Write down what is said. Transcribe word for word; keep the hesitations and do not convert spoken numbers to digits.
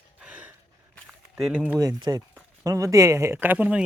ते लिंबू यांचं आहेत. पण मग ते हे- काय पण.